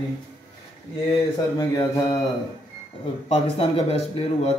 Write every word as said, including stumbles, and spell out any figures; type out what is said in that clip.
ये सर मैं गया था, पाकिस्तान का बेस्ट प्लेयर हुआ।